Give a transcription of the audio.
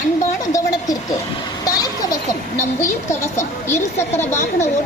அன்பான கவனத்திற்கு, தலைக்கவசம் நம் உயிர் கவசம். இருசக்கர வாகன.